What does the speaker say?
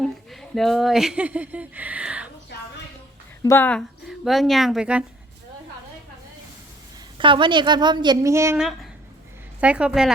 โดย บ่เบิ่งย่างไปก่อน เข้ามานี่ก่อนเพราะมันเย็นมีแห้งเนาะ ใส่ครบหลายๆ